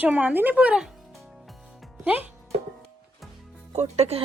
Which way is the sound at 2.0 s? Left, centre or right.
Right.